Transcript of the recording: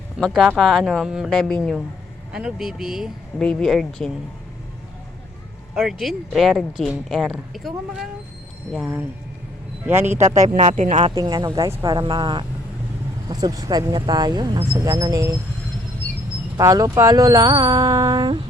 Magkaka ano, revenue. Ano, Bibi? Baby Ergin. Origin? Ergin, R. Ikaw nga mag Yan. Yan, itatype natin ang ating ano guys para ma-subscribe niya tayo. Nasa ganun eh. Palo-palo lang.